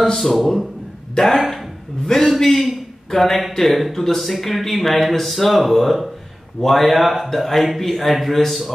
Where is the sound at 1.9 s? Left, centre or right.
Left.